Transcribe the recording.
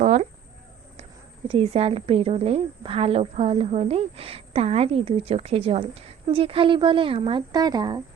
বল। Result বেরোলে, ভালো ফল হলে তারই দু চোখে জল। যে খালি বলে আমার দ্বারা।